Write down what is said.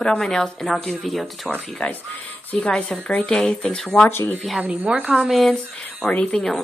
Put on my nails, and I'll do a video tutorial for you guys. So you guys have a great day. Thanks for watching. If you have any more comments or anything.